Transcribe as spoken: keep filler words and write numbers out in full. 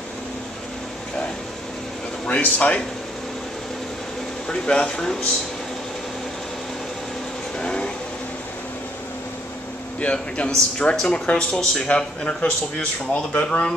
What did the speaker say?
Okay, the raised height, pretty bathrooms. Okay. Yeah, again, this is direct intercoastal, so you have intercoastal views from all the bedrooms.